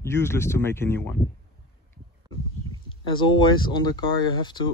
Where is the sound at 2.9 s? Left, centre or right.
Centre.